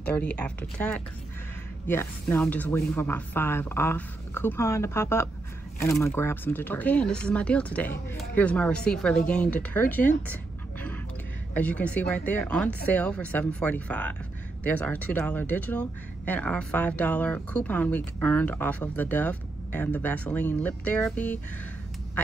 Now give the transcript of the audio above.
30 after tax. Yes, now I'm just waiting for my 5 off coupon to pop up, and I'm gonna grab some detergent. Okay, and this is my deal today. Here's my receipt for the Gain detergent. As you can see right there, on sale for $7.45. There's our $2 digital and our $5 coupon we earned off of the Dove and the Vaseline Lip Therapy. I